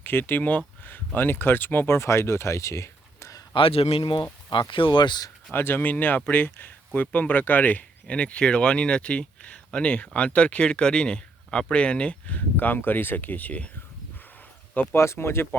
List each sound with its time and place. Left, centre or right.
0.0 s speech: left
4.0 s speech: left
5.5 s speech: left
14.9 s speech: left